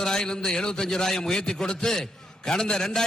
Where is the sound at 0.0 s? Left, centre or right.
Centre.